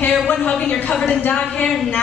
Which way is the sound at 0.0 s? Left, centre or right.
Left.